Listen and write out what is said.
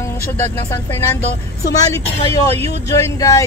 Syudad ng San Fernando. Sumali po kayo, you join, guys.